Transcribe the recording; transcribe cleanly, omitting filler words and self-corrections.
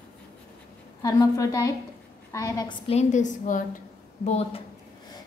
Hermaphrodite, I have explained this word both.